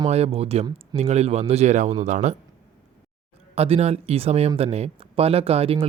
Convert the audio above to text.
ബോധ്യം നിങ്ങളിൽ വന്നുചേരാവുന്നതാണ്. അതിനാൽ ഈ സമയം തന്നെ പല കാര്യങ്ങൾ.